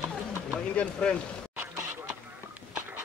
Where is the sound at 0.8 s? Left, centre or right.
Centre.